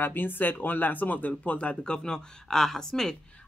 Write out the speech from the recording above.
Are being said online, some of the reports that the governor has made.